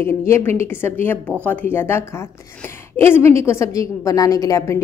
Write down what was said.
लेकिन ये भिंडी की सब्जी है बहुत ही ज़्यादा खास। इस भिंडी को सब्जी बनाने के लिए आप भिंडी